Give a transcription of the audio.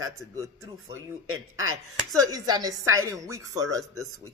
To go through for you and I. So it's an exciting week for us this week.